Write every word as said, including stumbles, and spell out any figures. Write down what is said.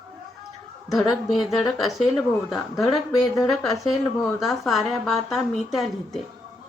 धडक बेधडक असेल बहुधा, धडक बेधडक असेल बहुधा, साऱ्या बाता मी त्या लिहिते.